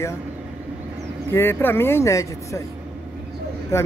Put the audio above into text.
Porque pra mim é inédito isso aí. Pra